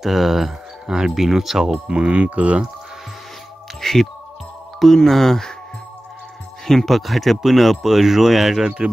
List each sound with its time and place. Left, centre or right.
0.0 s speech: centre
1.6 s speech: centre
3.8 s music: centre
4.7 s speech: centre
6.7 s speech: centre